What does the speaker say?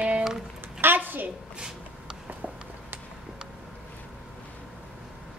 And action.